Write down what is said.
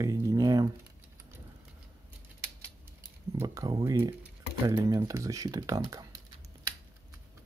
Соединяем боковые элементы защиты танка.